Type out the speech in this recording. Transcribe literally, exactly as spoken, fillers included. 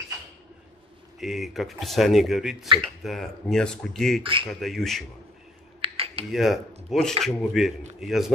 И как в Писании говорится, да не оскудеет рука дающего. И я больше чем уверен, и я знаю,